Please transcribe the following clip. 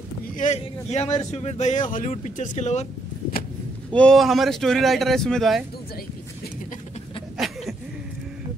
ये हमारे सुमित भाई है, हॉलीवुड पिक्चर्स के लवर। वो हमारे स्टोरी राइटर है सुमित भाई।